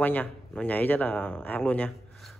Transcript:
Bác nha, nó nháy rất là ác luôn nha.